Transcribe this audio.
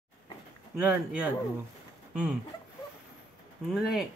Yan, yan, oh. Dali.